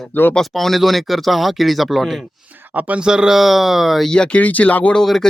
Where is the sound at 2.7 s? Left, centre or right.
Right.